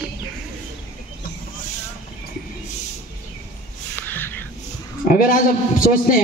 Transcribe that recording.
अगर आज आप सोचते हैं।